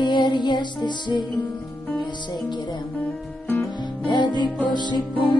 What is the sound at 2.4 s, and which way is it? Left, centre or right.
Music, left.